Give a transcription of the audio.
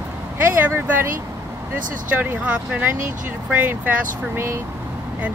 Hey everybody, this is Jody Hoffman. I need you to pray and fast for me and